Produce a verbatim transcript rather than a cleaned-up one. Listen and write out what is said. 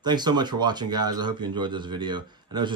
Thanks so much for watching, guys. I hope you enjoyed this video. I know it's just